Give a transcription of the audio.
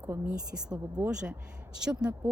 Комісії Слово Боже, щоб